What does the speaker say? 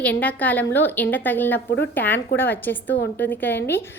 ఎండాకాలంలో ఎండ తగిలినప్పుడు ట్యాన్ కూడా వచ్చేస్తూ ఉంటుంది కదండి.